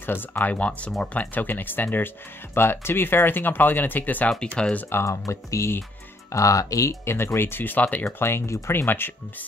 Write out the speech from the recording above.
Because I want some more plant token extenders. But to be fair, I think I'm probably going to take this out because with the 8 in the grade 2 slot that you're playing, you pretty much